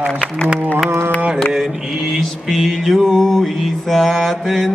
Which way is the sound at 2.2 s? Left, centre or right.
Centre.